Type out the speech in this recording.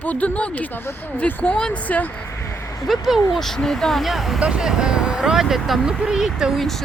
Поодинокі Конечно, ВПО. Віконця. ВПОшний, да. Мене даже радять там, ну переїдьте у інший.